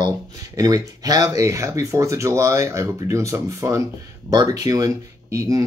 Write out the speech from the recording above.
Anyway, have a happy 4th of July. I hope you're doing something fun, barbecuing, eating.